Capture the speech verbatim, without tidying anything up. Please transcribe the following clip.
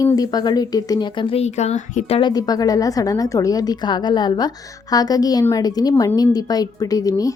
ದೀಪಗಳು ಇಟ್ಟಿರ್ತೀನಿ. ಯಾಕಂದರೆ ಈಗ ಹಿತ್ತಾಳೆ ದೀಪಗಳೆಲ್ಲ ಸಡನ್ನಾಗಿ ತೊಳೆಯೋದಕ್ಕೆ ಆಗಲ್ಲ ಅಲ್ವಾ, ಹಾಗಾಗಿ ಏನು ಮಾಡಿದ್ದೀನಿ, ಮಣ್ಣಿನ ದೀಪ ಇಟ್ಬಿಟ್ಟಿದ್ದೀನಿ.